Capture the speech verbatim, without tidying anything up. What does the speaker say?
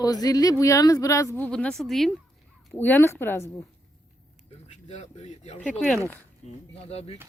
O zilli bu yalnız biraz bu, bu nasıl diyeyim? Bu uyanık biraz bu. Öbür bir tane yavrusu var. Pek uyanık. Bundan daha büyük.